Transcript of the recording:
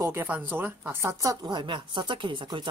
個嘅分數咧，啊，實質會係咩啊？實質其實佢就